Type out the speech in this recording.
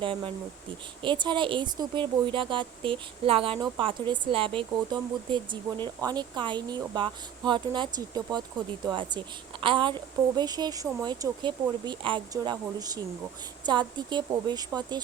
দণ্ডায়মান মূর্তি। এছাড়া এই স্তূপের বহিরাগতে লাগানো পাথরের স্ল্যাবে গৌতম বুদ্ধের জীবনের অনেক কাহিনী বা ঘটনার চিত্রপট খোদিত আছে। আর প্রবেশের সময় চোখে পড়বেই একজোড়া হলুদ সিংহ। চারদিকে প্রবেশপথের।